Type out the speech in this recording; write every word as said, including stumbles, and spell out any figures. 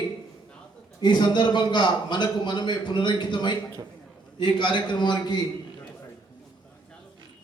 ఈ సందర్భంగా మనకు మనమే పునరంకితమై ఈ కార్యక్రమానికి.